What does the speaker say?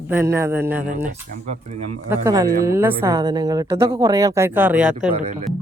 അതന്നെ അതന്നെ അതന്നെ. നമുക്ക് അത്ര ഇതൊക്കെ നല്ല സാധനങ്ങൾ കേട്ടോ. ഇതൊക്കെ കുറേ ആൾക്കാർക്ക് അറിയാത്തുണ്ട് കേട്ടോ.